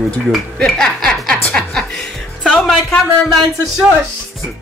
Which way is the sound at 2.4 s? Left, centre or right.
Centre.